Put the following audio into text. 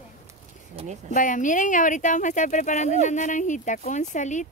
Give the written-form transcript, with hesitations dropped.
Vaya, miren, ahorita vamos a estar preparando una naranjita con salita.